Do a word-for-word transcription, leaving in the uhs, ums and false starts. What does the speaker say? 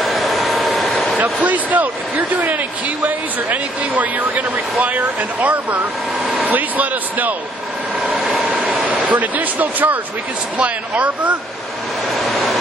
Now please note, if you're doing any keyways or anything where you're gonna require an arbor, please let us know. For an additional charge, we can supply an arbor.